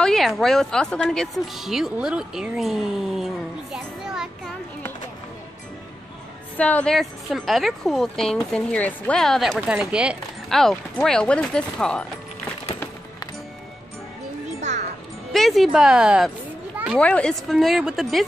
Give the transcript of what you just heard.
Oh yeah, Royal is also going to get some cute little earrings. We definitely like them, and they definitely. So there's some other cool things in here as well that we're going to get. Oh, Royal, what is this called? Busy Bobs. Busy Bubs. Royal is familiar with the Busy